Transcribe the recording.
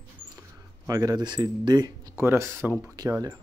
Vou agradecer de coração, porque olha,